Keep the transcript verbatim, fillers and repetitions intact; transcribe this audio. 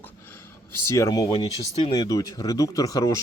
Всі армовані частини йдуть, редуктор хороший.